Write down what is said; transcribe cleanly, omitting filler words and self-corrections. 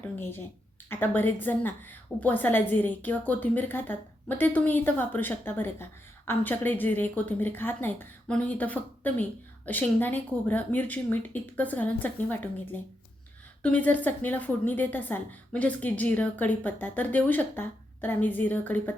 घ्यायचे. आता बरेच जण ना उपवासाला जिरे किंवा कोथिंबीर खातात, मग ते तुम्ही इथं वापरू शकता बरं का. आमच्याकडे जिरे कोथिंबीर खात नाहीत म्हणून इथं फक्त मी शेंगदाणे, खोबरं, मिरची, मीठ इतकंच घालून चटणी वाटून घेतले. तुम्ही जर चटणीला फोडणी देत असाल म्हणजेच की जिरं, कढीपत्ता तर देऊ शकता. तर आम्ही जिरं, कढीपत्ता.